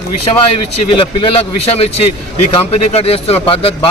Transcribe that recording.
విషవాయువు ఇచ్చి, వీళ్ళ పిల్లలకు విషం ఇచ్చి ఈ కంపెనీ ఇక్కడ చేస్తున్న పద్ధతి.